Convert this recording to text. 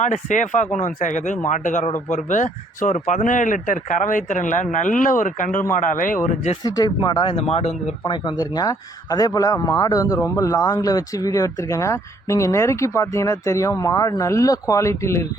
மாடு சேஃபாக கொண்டு வந்து சேர்க்குறது மாட்டுக்காரோட பொறுப்பு. ஸோ ஒரு 17 லிட்டர் கறவை திறனில் நல்ல ஒரு கன்று மாடாகவே ஒரு ஜெர்சி டைப் மாடாக இந்த மாடு வந்து விற்பனைக்கு வந்துருங்க. அதே போல் மாடு வந்து ரொம்ப லாங்கில் வச்சு வீடியோ எடுத்திருக்காங்க. நீங்கள் நெருக்கி பார்த்தீங்கன்னா தெரியும், மாடு நல்ல குவாலிட்டியில் இருக்குது.